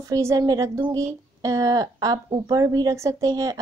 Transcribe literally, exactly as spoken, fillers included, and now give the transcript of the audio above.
Freezer में रख दूँगी। आप ऊपर भी रख सकते हैं।